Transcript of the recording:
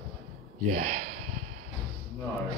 Yeah. No.